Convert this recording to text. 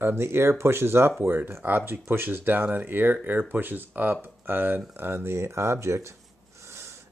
The air pushes upward. Object pushes down on air, air pushes up on the object.